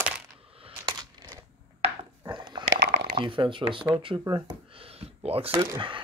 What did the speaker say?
Defense for the Snowtrooper. Blocks it.